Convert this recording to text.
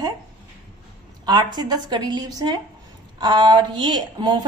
है। 8 से 10 curry leaves हैं और ये मूंगफली।